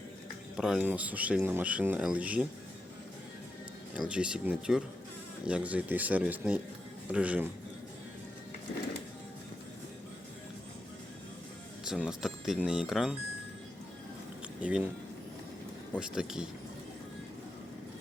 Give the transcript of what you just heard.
Прально-сушильна машина LG. LG Signature. Як зайти в сервісний режим. Це у нас тактильний екран. І він ось такий.